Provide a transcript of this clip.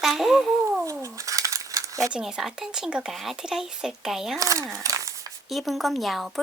오호! 이 중에서 어떤 친구가 들어있을까요? 이분검 야오브.